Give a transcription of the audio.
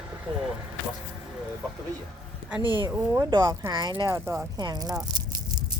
På batteriet. อันนี้โอ้ยดอกหายแล้ว ดอกแห้งแล้ว